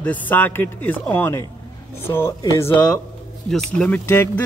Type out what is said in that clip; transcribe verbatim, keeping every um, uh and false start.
The socket is on it. So is a uh, just let me take this.